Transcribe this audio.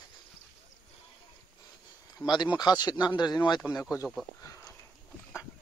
ꯃꯥꯗꯤ ꯃꯈꯥ ꯁꯤꯠ ꯅꯥꯟꯗ꯭ꯔꯗꯤ ꯅꯨꯡꯉꯥꯏꯇꯕꯅꯦ ꯑꯩꯈꯣꯏ ꯌꯣꯛꯄ꯫